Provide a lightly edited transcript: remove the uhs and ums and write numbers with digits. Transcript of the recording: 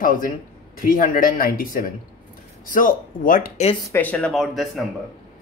397. So what is special about this number?